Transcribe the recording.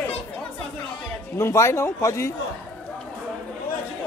Não vai não, pode ir.